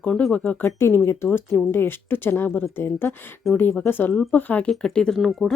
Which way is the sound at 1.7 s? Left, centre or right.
Left.